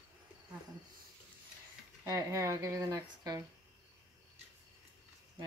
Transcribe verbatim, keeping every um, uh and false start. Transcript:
Nothing. All right, here, I'll give you the next code.